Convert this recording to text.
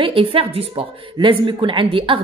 Et faire du sport. لازم يكون عندي.